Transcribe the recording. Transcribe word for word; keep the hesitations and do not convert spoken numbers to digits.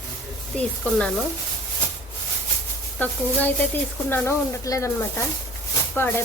తీసుకున్నాను. తక్కువగా అయితే తీసుకున్నాను, ఉండట్లేదు అనమాట, పాడై.